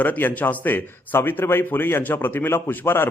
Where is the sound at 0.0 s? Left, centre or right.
Left.